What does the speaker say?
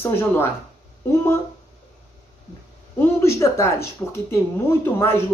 São Januário. Um dos detalhes, porque tem muito mais